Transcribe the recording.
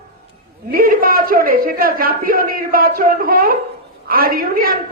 নির্বাচনে, সেটা জাতীয় নির্বাচন হোক আর ইউনিয়ন।